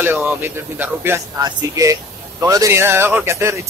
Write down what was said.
Vale como 1300 rupias, así que como no tenía nada mejor que hacer, he dicho,